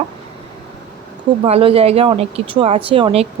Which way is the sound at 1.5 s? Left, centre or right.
Right.